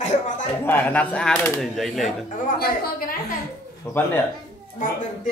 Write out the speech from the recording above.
ថាកណាត់ស្អាតទៅនិយាយលេង ខ្ញុំក៏កណាត់ ប៉ុណ្ណេះ។